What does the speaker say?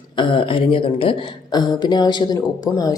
അരിഞ്ഞതുണ്ട്. പിന്നെ ആവശ്യത്തിന് ഉപ്പും.